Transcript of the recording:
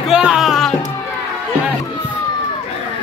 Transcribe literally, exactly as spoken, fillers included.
Go on!